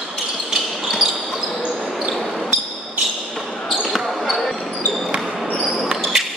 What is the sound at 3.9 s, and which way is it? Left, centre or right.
Basketball bounce, centre.